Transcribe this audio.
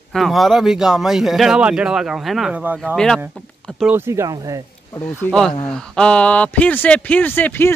हाँ। तुम्हारा भी गांव ही है। डढ़वा गांव है ना, डढ़वा गांव मेरा है। पड़ोसी गांव है। पड़ोसी गांव है। फिर से।